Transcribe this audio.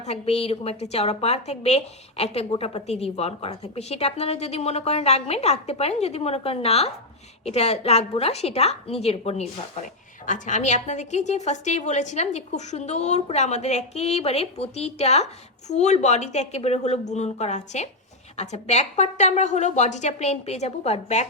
থাকবে, এরকম একটা চওড়া পাড় থাকবে, একটা গোটাপাতি রিবন করা থাকবে। সেটা আপনারা যদি মনে করেন রাখবেন, রাখতে পারেন, যদি মনে করেন না এটা রাখবো না, সেটা নিজের উপর নির্ভর করে। আচ্ছা, আমি আপনাদেরকে যে ফার্স্টেই বলেছিলাম যে খুব সুন্দর করে আমাদের একেবারে প্রতিটা ফুল বডিতে একেবারে হলো বুনন করা আছে। আচ্ছা, ব্যাক পার্টটা আমরা হলো বডিটা প্লেন পেয়ে যাবো, বাট ব্যাক